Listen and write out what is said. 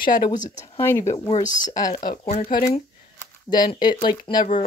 Shadow was a tiny bit worse at corner cutting, then it like never